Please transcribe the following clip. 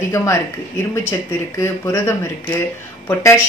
அதிகமாக இருக்குது. இரும்பு சத்து இருக்குது, புரதம் இருக்குது, பொட்டாசியம்.